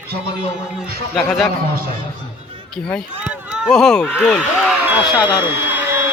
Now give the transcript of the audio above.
দেখা যাক কি হয়। ওহো, গোল, অসাধারণ।